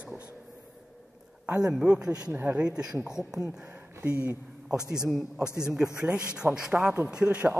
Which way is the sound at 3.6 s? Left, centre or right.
Right.